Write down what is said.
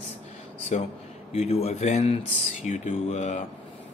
So you do events, you do.